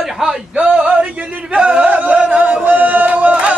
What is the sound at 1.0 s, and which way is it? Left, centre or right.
Chant, right.